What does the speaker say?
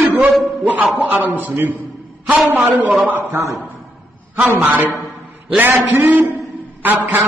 Weligood waxaa ku adag muslimiinta hal maalin loogama adkaanayo, hal maalin, laakiin adkaan.